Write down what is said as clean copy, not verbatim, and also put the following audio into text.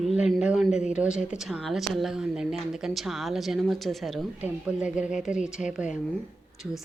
Full ఎండగా ఉండేది. ఈ రోజు అయితే చాలా చల్లగా ఉందండి. అందుకని చాలా జనం వచ్చేసారు. టెంపుల్ దగ్గరకి అయితే రీచ్ అయిపోయాము.